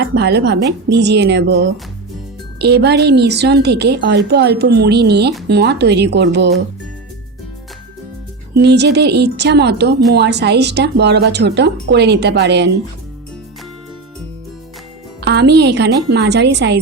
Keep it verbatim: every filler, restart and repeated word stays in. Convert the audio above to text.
ভালোভাবে ভিজিয়ে নেব। এবার এই মিশ্রণ থেকে অল্প অল্প মুড়ি নিয়ে মোয়া তৈরি করব। নিজেদের ইচ্ছা মতো মোয়ার সাইজটা বড় বা ছোট করে নিতে পারেন। আমি এখানে মাঝারি সাইজ।